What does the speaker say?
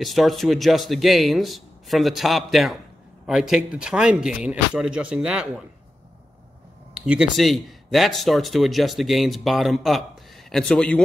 It starts to adjust the gains from the top down. All right, take the time gain and start adjusting that one. You can see that starts to adjust the gains bottom up. And so what you